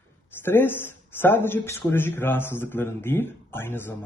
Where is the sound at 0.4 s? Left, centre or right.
Centre.